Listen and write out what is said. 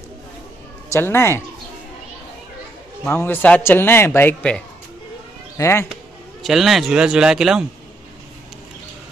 चलना है मामू के साथ, चलना है बाइक पे, हैं चलना है, झूला झूला के लाऊं।